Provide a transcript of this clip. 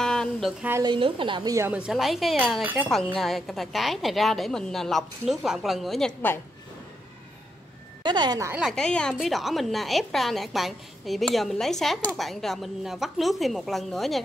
Được 2 ly nước rồi nè. Bây giờ mình sẽ lấy cái phần cái này ra để mình lọc nước lại một lần nữa nha các bạn. Cái này hồi nãy là cái bí đỏ mình ép ra nè các bạn. Thì bây giờ mình lấy xác các bạn rồi mình vắt nước thêm một lần nữa nha.